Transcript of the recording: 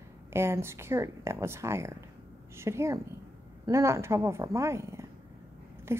And security that was hired should hear me. And they're not in trouble for buying it. They